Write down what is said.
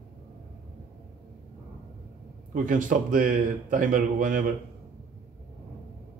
We can stop the timer whenever.